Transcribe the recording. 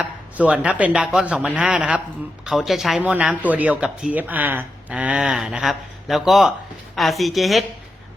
ส่วนถ้าเป็นดากอน2005 นะครับ เขาจะใช้หม้อน้ำตัวเดียวกับ TFR นะครับ แล้วก็CJH